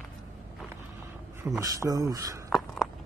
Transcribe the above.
From the stoves.